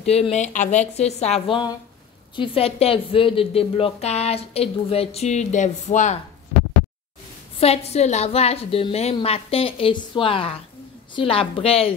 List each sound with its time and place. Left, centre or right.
0.0 s a woman's voice: left
7.6 s a woman's voice: left